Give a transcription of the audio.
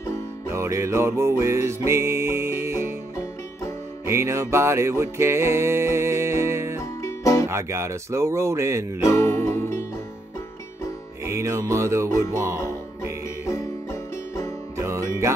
Lordy, Lord, woe is me. Ain't nobody would care. I got a slow rolling low. Ain't a mother would want me. Done got.